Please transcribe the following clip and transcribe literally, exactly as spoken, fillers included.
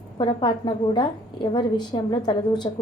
పొరపాటున కూడా ఎవరి విషయంలో తలదూర్చకు.